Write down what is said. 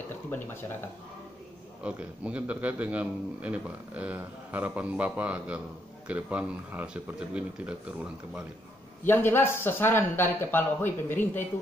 Ketertiban di masyarakat. Oke, mungkin terkait dengan ini Pak, harapan Bapak agar ke depan hal seperti begini tidak terulang kembali. Yang jelas sasaran dari Kepala Ohoi pemerintah itu